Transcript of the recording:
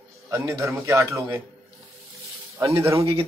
अन्य धर्म के 8 लोग हैं। अन्य धर्म के।